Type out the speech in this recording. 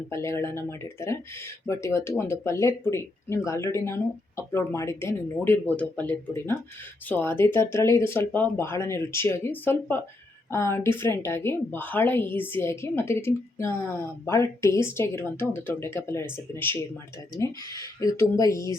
ಪಲ್ಯಗಳನ್ನು ಮಾಡಿರ್ತಾರೆ. ಬಟ್ ಇವತ್ತು ಒಂದು ಪಲ್ಯದ ಪುಡಿ ನಿಮ್ಗೆ ಆಲ್ರೆಡಿ ನಾನು ಅಪ್ಲೋಡ್ ಮಾಡಿದ್ದೆ, ನೀವು ನೋಡಿರ್ಬೋದು ಪಲ್ಯದ ಪುಡಿನ. ಸೊ ಅದೇ ಥರದ್ರಲ್ಲೇ ಇದು ಸ್ವಲ್ಪ ಬಹಳನೇ ರುಚಿಯಾಗಿ, ಸ್ವಲ್ಪ ಡಿಫ್ರೆಂಟಾಗಿ, ಬಹಳ ಈಸಿಯಾಗಿ ಮತ್ತು ವಿತಿನ್ ಭಾಳ ಟೇಸ್ಟಿಯಾಗಿರುವಂಥ ಒಂದು ತೊಂಡೆಕಾಯಿ ಪಲ್ಯ ರೆಸಿಪಿನ ಶೇರ್ ಮಾಡ್ತಾಯಿದ್ದೀನಿ. ಇದು ತುಂಬ ಈಸಿ.